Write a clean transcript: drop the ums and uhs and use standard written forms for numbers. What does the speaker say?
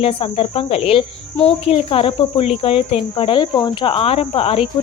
சந்தர்ப்பங்களில் மூக்கில் கருப்பு புள்ளிகள் தென்படல் போன்ற ஆரம்ப.